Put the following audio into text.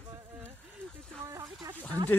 Und